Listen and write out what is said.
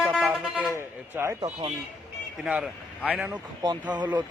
পার হতে চায় তখন তিনার আইনানুগ পন্থা হলো।